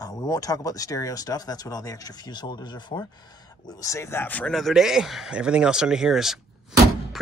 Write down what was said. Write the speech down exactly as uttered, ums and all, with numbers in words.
Uh, we won't talk about the stereo stuff. That's what all the extra fuse holders are for. We will save that for another day. Everything else under here is